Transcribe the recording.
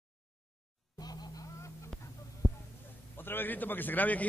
Otra vez grito para que se grabe aquí.